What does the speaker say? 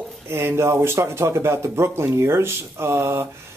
And we're starting to talk about the Brooklyn years.